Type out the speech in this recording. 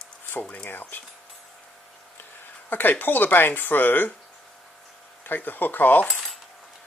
falling out. Okay, pull the band through, take the hook off.